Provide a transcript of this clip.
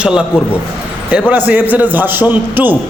ইনশাল্লাহ করবো। এরপর আছে FZS version 2।